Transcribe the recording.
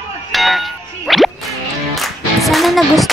Sana nagustuhan.